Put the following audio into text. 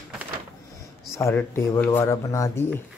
सारे टेबल वगैरह बना दिए।